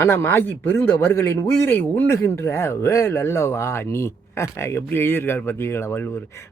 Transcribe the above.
மனமாகி பிரிந்தவர்களின் உயிரை உண்ணுகின்ற வேல் அல்லவா நீ. எப்படி எழுதியிருக்கார் பார்த்தீங்களா வள்ளுவர்.